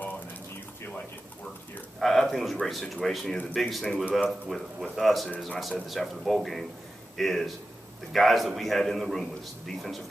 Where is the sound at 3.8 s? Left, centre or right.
Centre.